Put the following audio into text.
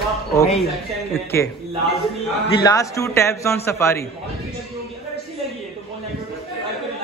Okay. The last two tabs on Safari.